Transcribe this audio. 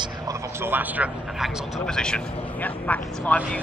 On the Vauxhall Astra and hangs on to the position. Yeah, back into my view.